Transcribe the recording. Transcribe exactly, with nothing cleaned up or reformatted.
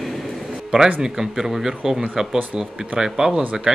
Праздником первоверховных апостолов Петра и Павла заканчивается.